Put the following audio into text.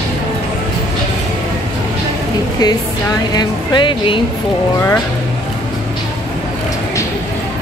Because I am craving for.